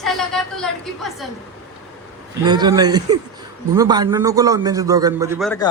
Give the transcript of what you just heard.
अच्छा लगा तो लड़की पसंद. नाही तर नाही. भूमी, भांडणं नको लावून त्यांच्या दोघांमध्ये बरं का.